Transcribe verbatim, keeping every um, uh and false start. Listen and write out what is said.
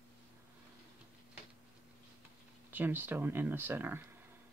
gemstone in the center.